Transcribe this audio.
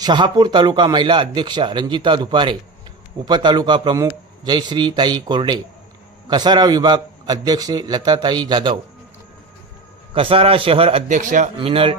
शहापूर तालुका महिला अध्यक्षा रंजिता दुपारे, उपतालुका प्रमुख जयश्रीताई कोरडे, कसारा विभाग अध्यक्ष लताताई जाधव, कसारा शहर अध्यक्ष मिनल.